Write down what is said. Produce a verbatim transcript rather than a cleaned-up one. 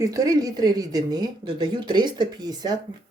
Півтори літри рідини додаю триста п'ятдесят.